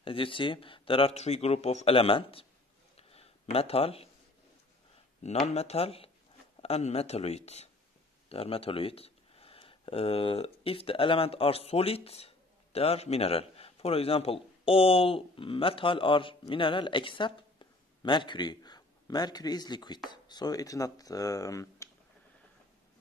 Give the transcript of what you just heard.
As you see, there are three groups of element: metal, non-metal, and metalloid. They are metalloid. If the elements are solid, they are mineral. For example, all metal are mineral except mercury. Mercury is liquid, so it's not.